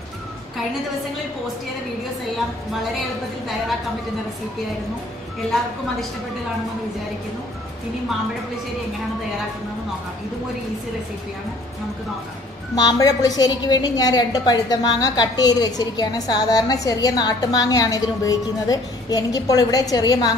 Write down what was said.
കഴിഞ്ഞ ദിവസങ്ങളിൽ പോസ്റ്റ് ചെയ്ത വീഡിയോസ് എല്ലാം വളരെ എളുപ്പത്തിൽ തയ്യാറാക്കാൻ പറ്റുന്ന റെസിപ്പിയായിരുന്നു. എല്ലാവർക്കും അത് ഇഷ്ടപ്പെട്ട് കാണുമെന്ന് വിചാരിക്കുന്നു. ഇനി മാമ്പഴ പുളിശ്ശേരി എങ്ങനെയാണ് തയ്യാറാക്കുന്നതെന്ന് നോക്കാം. ഇതും ഒരു ഈസി റെസിപ്പിയാണ്, നമുക്ക് നോക്കാം. മാമ്പഴ പുളിശ്ശേരിക്ക് വേണ്ടി ഞാൻ 2 പഴുത്ത മാങ്ങ കട്ട് ചെയ്ത് വെച്ചിരിക്കുകയാണ്. സാധാരണ ചെറിയ നാട്ടുമാങ്ങയാണ് ഇതിന് ഉപയോഗിക്കുന്നത്. എനിക്കിപ്പോൾ ഇവിടെ ചെറിയ മാങ്ങ